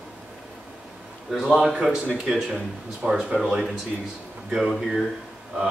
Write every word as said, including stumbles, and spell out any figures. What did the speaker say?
There's a lot of cooks in the kitchen as far as federal agencies go here.